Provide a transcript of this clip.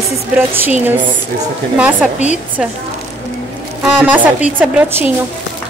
Esses brotinhos. Não, esse aqui não é massa pizza? Ah, massa pizza brotinho.